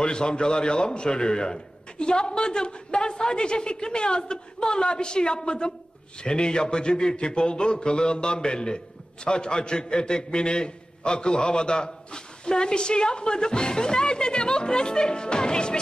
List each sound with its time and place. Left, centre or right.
0.0 s speech: left